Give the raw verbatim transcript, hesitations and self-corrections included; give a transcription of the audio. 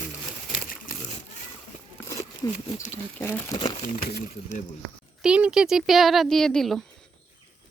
হুম, আচ্ছা, ঢেকে রাখি। তিন কেজি তো দেবই। তিন কেজি পেয়ারা দিয়ে দিল।